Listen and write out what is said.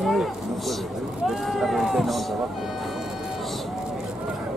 No puede, ¿eh? Está reventando más abajo.